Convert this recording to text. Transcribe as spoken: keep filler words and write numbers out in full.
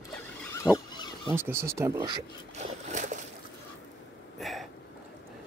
Oh, je pense que ça, c'est un brochet.